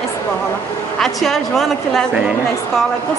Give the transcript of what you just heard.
Escola. A tia Joana, que leva o nome da escola, com